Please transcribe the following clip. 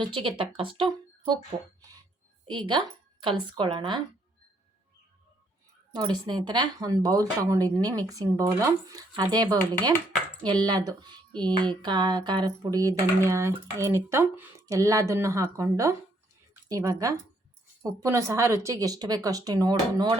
ರುಚಿಗೆ ತಕ್ಕಷ್ಟು ಉಪ್ಪು. ಈಗ ಕಲಿಸ್ಕೊಳ್ಳೋಣ. ನೋಡಿ ಸ್ನೇಹಿತರೆ, ಒಂದು ಬೌಲ್ ತೊಗೊಂಡಿದ್ದೀನಿ, ಮಿಕ್ಸಿಂಗ್ ಬೌಲು. ಅದೇ ಬೌಲಿಗೆ ಎಲ್ಲದು ಈ ಖಾರದ ಪುಡಿ, ಧನ್ಯ ಏನಿತ್ತು ಎಲ್ಲದನ್ನು ಹಾಕ್ಕೊಂಡು ಇವಾಗ ಉಪ್ಪು ಸಹ ರುಚಿಗೆ ಎಷ್ಟು ಬೇಕೋ ಅಷ್ಟು ನೋಡಿ.